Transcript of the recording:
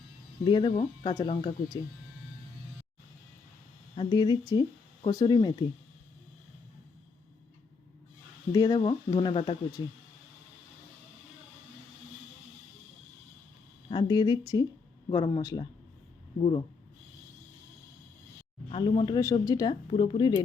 দিয়ে দেবো কাঁচা লঙ্কা কুচি। আর দিয়ে দিচ্ছি কসুরি মেথি। দিয়ে দেবো ধনে পাতা কুচি। আর দিয়ে দিচ্ছি গরম মশলা গুঁড়ো। আলু মটরের সবজিটা পুরোপুরি রেডি।